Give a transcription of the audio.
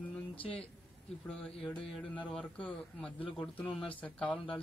నుంచి ఇప్పుడు 7, 7:30 వరకు మధ్యలో కొడుతూనే ఉన్నారు సార్. కావాలంటే.